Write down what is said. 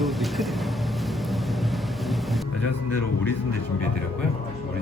마지막 순대로 오리 순대 준비해드렸고요. 오리.